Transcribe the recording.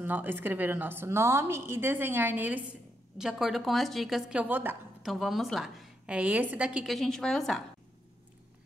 Escrever o nosso nome e desenhar neles de acordo com as dicas que eu vou dar. Então, vamos lá. É esse daqui que a gente vai usar.